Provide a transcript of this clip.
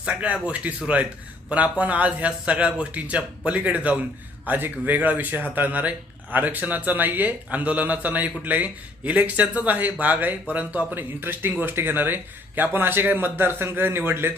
सगळ्या गोष्टी सुरू आहेत. पण आपण आज ह्या सगळ्या गोष्टींच्या पलीकडे जाऊन आज एक वेगळा विषय हाताळणार आहे. आरक्षणाचा नाही आहे, आंदोलनाचा नाही, कुठल्याही इलेक्शनचाच आहे भाग आहे, परंतु आपण इंटरेस्टिंग गोष्ट घेणार आहे की आपण असे काही मतदारसंघ निवडलेत.